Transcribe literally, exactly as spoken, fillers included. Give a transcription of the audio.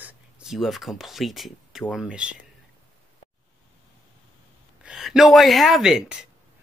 You have completed your mission. No, I haven't!